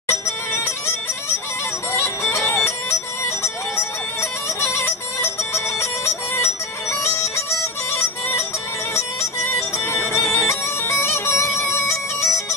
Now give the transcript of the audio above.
(no speech)